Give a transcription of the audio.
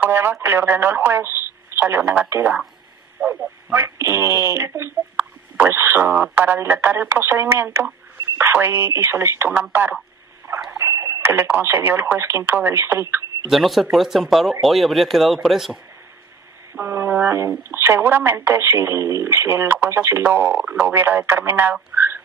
Prueba que le ordenó el juez salió negativa. Y pues para dilatar el procedimiento fue y solicitó un amparo que le concedió el juez quinto de distrito. De no ser por este amparo, hoy habría quedado preso. Seguramente si el juez así lo hubiera determinado.